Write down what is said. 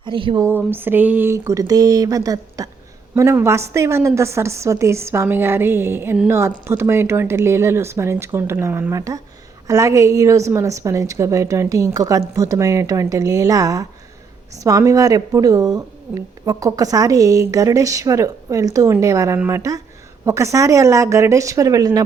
హరి ఓం శ్రీ గురుదేవ దత్త. మనం వాసుదేవానంద సరస్వతి స్వామి గారి ఎన్నో అద్భుతమైనటువంటి లీలలు స్మరించుకుంటున్నాం అన్నమాట. అలాగే ఈరోజు మనం స్మరించుకోబోయేటువంటి ఇంకొక అద్భుతమైనటువంటి లీల, స్వామివారు ఎప్పుడు ఒక్కొక్కసారి గరుడేశ్వర్ వెళ్తూ ఉండేవారు అనమాట. ఒకసారి అలా గరుడేశ్వర్ వెళ్ళినప్పుడు.